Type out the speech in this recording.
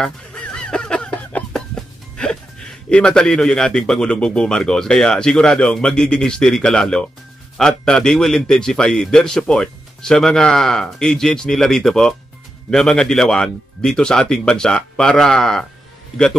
Eh, matalino yung ating Pangulong Bongbong Marcos, kaya siguradong magiging hysterical lalo. At they will intensify their support sa mga agents nila rito po na mga dilawan dito sa ating bansa para.